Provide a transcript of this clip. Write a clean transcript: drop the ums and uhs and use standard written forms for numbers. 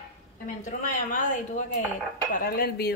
Me entró una llamada y tuve que pararle el video.